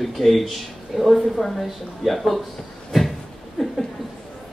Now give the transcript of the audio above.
Cage. Orphic Formation. Yeah. Books.